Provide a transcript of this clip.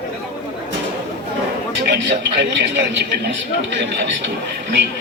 And subscribe చేస్తారని చెప్పి మనస్ఫూర్తిగా భావిస్తూ మీ.